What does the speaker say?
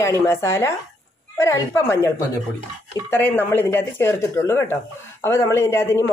ബിരിയാണി മസാല, ഒരല്പം മഞ്ഞൾപ്പൊടി, ഇത്രയും നമ്മൾ ഇതിന്റെ അകത്ത് ചേർത്തിട്ടുള്ളൂ കേട്ടോ. അപ്പോൾ നമ്മൾ ഇതിന്റെ അകത്ത് ഇനി